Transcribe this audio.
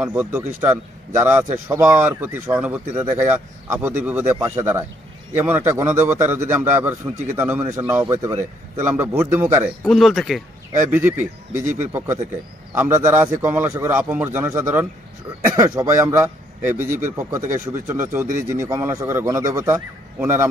বৌদ্ধ খ্রিস্টান যারা আছে সবার প্রতি সহানুভূতিতে দেখাইয়া আপদে বিপদে পাশে দাঁড়ায়। এমন একটা গণদেবতার যদি আমরা আবার শুনছি কি তা নমিনেশন নাও পেতে পারে, তাহলে আমরা ভোট দেবো কারে? কোন দল থেকে? বিজেপির পক্ষ থেকে আমরা যারা আছি কমলাসাগর আপামর জনসাধারণ সবাই আমরা এই বিজেপির পক্ষ থেকে সুবীরচন্দ্র চৌধুরী, যিনি কমলাসাগরের গণদেবতা, ওনার।